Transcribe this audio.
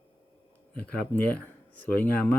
นะครับเนี่ยสวยงามมาก